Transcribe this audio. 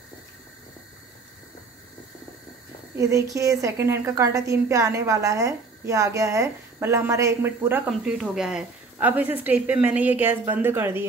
ये देखिए second hand का कांटा 3 पे आने वाला है, ये आ गया है, मतलब हमारा 1 मिनट पूरा कंप्लीट हो गया है। अब इस स्टेज पे मैंने ये गैस बंद कर दी।